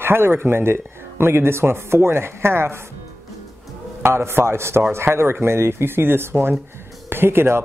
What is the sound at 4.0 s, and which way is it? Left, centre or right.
Speech, right.